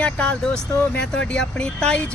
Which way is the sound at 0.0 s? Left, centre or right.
Centre.